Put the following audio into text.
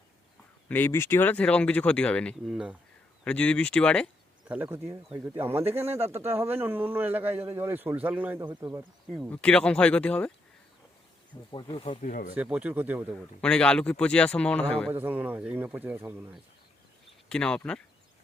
মানে এই বৃষ্টি হলে সেরকম কিছু ক্ষতি হবে না? না। আর যদি বৃষ্টি বাড়ে? তাহলে ক্ষতি হবে, ক্ষয়ক্ষতি। আমাদের এখানে ততটা হবে না, অন্য অন্য এলাকায় যাদের জলে সোলসাল নয় তো হতে পারে। কি গো? কীরকম ক্ষয়ক্ষতি হবে? প্রচুর ক্ষতি হবে। সে প্রচুর ক্ষতি হতে পারে। মানে কি আলু কি পচে যাওয়ার সম্ভাবনা থাকবে? হ্যাঁ, পচা সম্ভাবনা আছে, এগুলো পচে যাওয়ার সম্ভাবনা আছে। কি নাম আপনার?